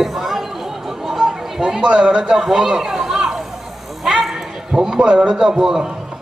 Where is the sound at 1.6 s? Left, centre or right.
Right.